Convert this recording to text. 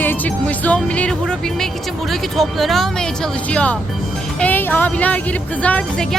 Çıkmış zombileri vurabilmek için buradaki topları almaya çalışıyor. Ey abiler gelip kızar bize, gel.